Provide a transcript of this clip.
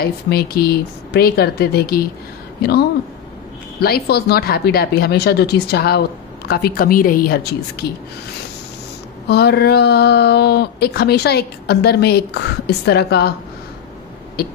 Life में कि pray करते थे कि life was not happy dappy, हमेशा जो चीज़ चाहा वो काफ़ी कमी रही हर चीज़ की। और एक हमेशा एक अंदर में एक इस तरह का एक।